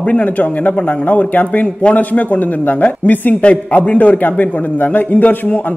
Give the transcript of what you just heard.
அப்படின்னு நினைச்சவங்க என்ன பண்ணாங்கன்னா, ஒரு கேம்பெயின் போன வருஷமே கொண்டு வந்திருந்தாங்க, மிஸ்ஸிங் டைப் அப்படின்ற ஒரு கேம்பெயின் கொண்டு வந்தாங்க. இந்த வருஷமும் அந்த